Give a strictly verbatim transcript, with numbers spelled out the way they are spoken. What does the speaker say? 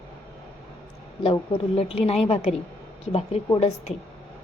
लवकर उलटली नाही भाकरी की भाकरी कोडसते.